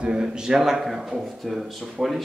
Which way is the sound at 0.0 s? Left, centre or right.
Centre.